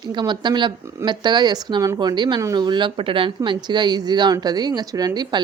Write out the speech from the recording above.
ఇంకా మొత్తం ఇలా మెత్తగా చేసుకున్నాం అనుకోండి, మనం నువ్వుల్లోకి పెట్టడానికి మంచిగా ఈజీగా ఉంటుంది. ఇంకా చూడండి.